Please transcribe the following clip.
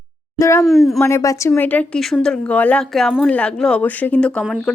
বন্ধুরা, মানে বাচ্চা মেয়েটার কি সুন্দর গলা, কেমন লাগলো অবশ্যই কিন্তু কমেন্ট করে।